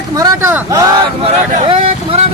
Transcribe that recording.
Maratha, एक मराठा.